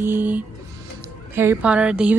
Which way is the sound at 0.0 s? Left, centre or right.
Centre.